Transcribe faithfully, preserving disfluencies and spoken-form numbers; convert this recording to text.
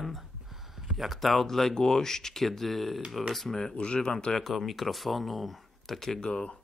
jak ta odległość, kiedy powiedzmy używam to jako mikrofonu takiego.